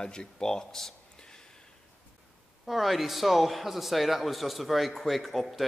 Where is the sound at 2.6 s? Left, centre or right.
Centre.